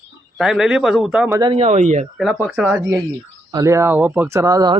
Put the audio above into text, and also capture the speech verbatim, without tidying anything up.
Time લઈ લઈએ, પછી ઉતાર મજા નહીં આવે યાર. પેલા પક્ષ જઈએ આવીએ. અલે આ હવે પગ ચરાવ.